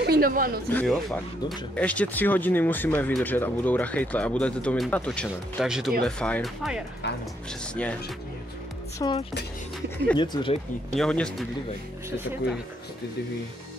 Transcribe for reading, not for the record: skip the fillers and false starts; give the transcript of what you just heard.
Na Vánoce. Jo, fakt, dobře. Ještě 3 hodiny musíme vydržet a budou rachejtle a budete to mít natočené. Takže to bude fajn. Fire. Ano, přesně. Řekni něco. Co? Něco řekni. Je hodně stydlivý. Je takový stydlivý.